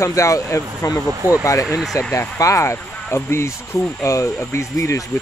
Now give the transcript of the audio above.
Comes out from a report by The Intercept that 5 of these leaders.